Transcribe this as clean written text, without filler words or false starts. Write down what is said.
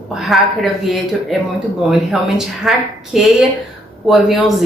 O Hacker Aviator é muito bom, ele realmente hackeia o aviãozinho.